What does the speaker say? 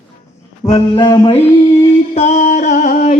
வல்லமை தாராய்.